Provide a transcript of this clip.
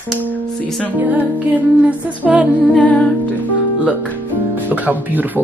See you soon. Your goodness is what after. Look how beautiful.